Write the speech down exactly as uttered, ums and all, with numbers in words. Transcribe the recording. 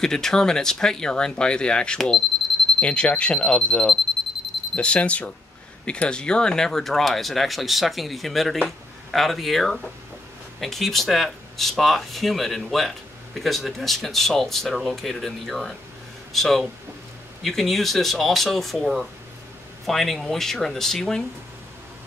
Could determine its pet urine by the actual injection of the, the sensor, because urine never dries. It actually sucking the humidity out of the air and keeps that spot humid and wet because of the desiccant salts that are located in the urine. So you can use this also for finding moisture in the ceiling.